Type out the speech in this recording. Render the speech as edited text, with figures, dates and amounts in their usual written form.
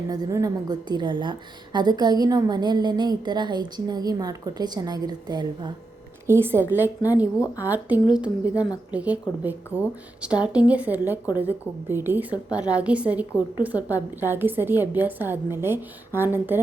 ಅನ್ನೋದನ್ನು ನಮಗೆ ಗೊತ್ತಿರಲ್ಲ. ಅದಕ್ಕಾಗಿ ನಾವು ಮನೆಯಲ್ಲೇ ಈ ಥರ ಹೈಜೀನಾಗಿ ಮಾಡಿಕೊಟ್ರೆ ಚೆನ್ನಾಗಿರುತ್ತೆ ಅಲ್ವಾ. ಈ ಸೆರ್ಲೆಕ್ನ ನೀವು 6 ತಿಂಗಳು ತುಂಬಿದ ಮಕ್ಕಳಿಗೆ ಕೊಡಬೇಕು. ಸ್ಟಾರ್ಟಿಂಗೇ ಸೆರೆಲ್ಯಾಕ್ ಕೊಡೋದಕ್ಕೆ ಹೋಗಬೇಡಿ. ಸ್ವಲ್ಪ ರಾಗಿ ಸರಿ ಕೊಟ್ಟು ಸ್ವಲ್ಪ ರಾಗಿ ಸರಿ ಅಭ್ಯಾಸ ಆದಮೇಲೆ ಆನಂತರ.